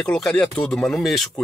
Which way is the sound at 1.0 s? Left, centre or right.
Centre.